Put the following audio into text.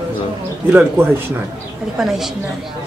Ila alikuwa haishi naye. Alikuwa anaishi naye.